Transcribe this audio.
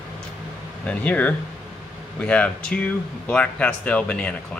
And here we have two black pastel banana clowns.